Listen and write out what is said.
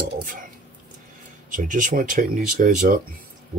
12. So I just want to tighten these guys up.